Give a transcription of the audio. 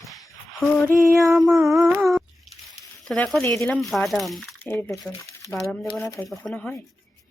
হরি আমার। তো দেখো দিয়ে দিলাম বাদাম এর ভেতরে। বাদাম দেবো না তাই কখনো হয়?